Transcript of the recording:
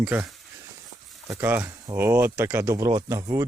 Така, от така добротна.